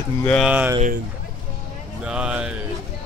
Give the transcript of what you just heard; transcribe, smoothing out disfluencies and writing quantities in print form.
Nein. Nein.